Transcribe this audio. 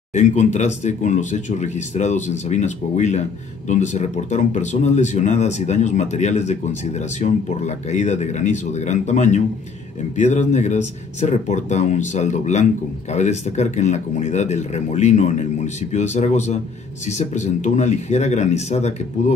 En contraste con los hechos registrados en Sabinas, Coahuila, donde se reportaron personas lesionadas y daños materiales de consideración por la caída de granizo de gran tamaño, en Piedras Negras se reporta un saldo blanco. Cabe destacar que en la comunidad del Remolino, en el municipio de Zaragoza, sí se presentó una ligera granizada que pudo